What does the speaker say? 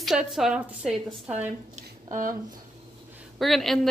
Said so I don't have to say it this time. We're gonna end.